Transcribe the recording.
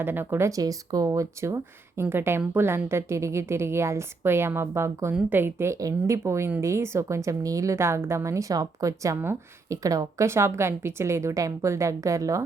కూడా చేసుకోవచ్చు. ఇంకా టెంపుల్ అంతా తిరిగి తిరిగి అలసిపోయామబ్బా, గొంతు అయితే ఎండిపోయింది. సో కొంచెం నీళ్లు తాగుదామని షాప్కి వచ్చాము. ఇక్కడ ఒక్క షాప్ కనిపించలేదు టెంపుల్ దగ్గరలో.